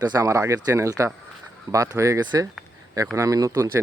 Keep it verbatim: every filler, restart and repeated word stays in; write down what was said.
আমার আগের চ্যানেলটা বাদ হয়ে গেছে, এখন আমি নতুন চ্যানেল।